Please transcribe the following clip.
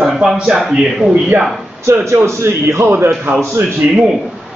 方向也不一样，这就是以后的考试题目。